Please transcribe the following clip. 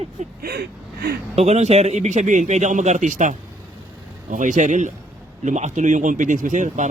So ganun, sir, ibig sabihin, pwede ako mag-artista. Okay, sir, yun, lumakas tuloy yung confidence ko, sir. Para